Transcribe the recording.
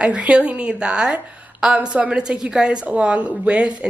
I really need that. So I'm gonna take you guys along with